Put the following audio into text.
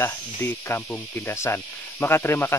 Di Kampung Pindasan. Maka terima kasih.